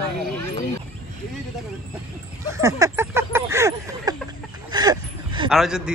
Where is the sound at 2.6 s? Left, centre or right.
Centre.